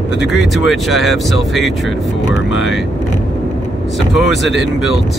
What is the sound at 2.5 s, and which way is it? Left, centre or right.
Speech, left.